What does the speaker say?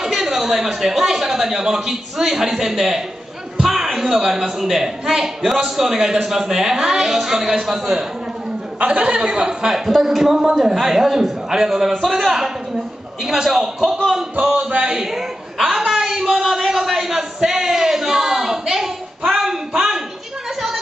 ゲームがございまして、落とした方にはこのきついハリセンでパーンいうのがありますんで、はい、よろしくお願いいたしますね。よろしくお願いします。はい、叩く気満々じゃないですか。大丈夫ですか。ありがとうございます。それでは行きましょう。古今東西甘いものでございます。せーの、パンパン。いちごのショート。